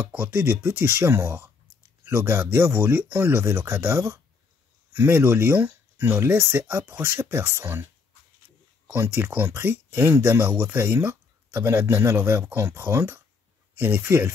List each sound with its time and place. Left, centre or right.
0.3 s speech: right
8.8 s speech: right